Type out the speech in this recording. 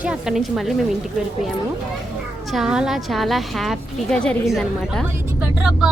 అక్కడి నుంచి మళ్ళీ మేము ఇంటికి వెళ్ళిపోయాము. చాలా చాలా హ్యాపీగా జరిగిందనమాట.